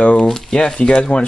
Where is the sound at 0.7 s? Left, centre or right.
Left.